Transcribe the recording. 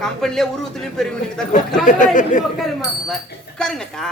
கம்பெனிலே உருவத்திலயும் பெரியவங்க நீங்க தான். பரவாயில்ல, நீ உட்காருமா. உட்காருங்கக்கா.